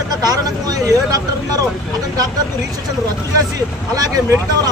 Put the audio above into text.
కారణంగా ఏ డాక్టర్ ఉన్నారో అతని డాక్టర్కు రిజిస్ట్రేషన్ రద్దు చేసి, అలాగే మెడికల్.